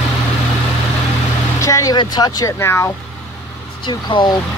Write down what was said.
Can't even touch it now. It's too cold.